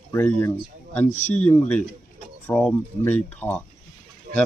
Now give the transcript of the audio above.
Praying unceasingly from May tha.